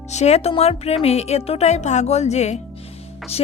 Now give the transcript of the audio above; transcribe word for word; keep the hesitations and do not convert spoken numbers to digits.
সে তোমার প্রেমে এতটাই পাগল যে।